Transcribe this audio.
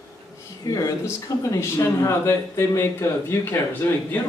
Here, this company, Shenhao, they make view cameras. They make beautiful.